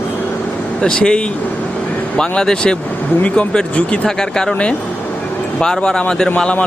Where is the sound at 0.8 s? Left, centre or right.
Centre.